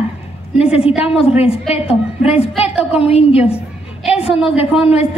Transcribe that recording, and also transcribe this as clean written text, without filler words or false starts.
Necesitamos respeto, respeto como indios. Eso nos dejó nuestra.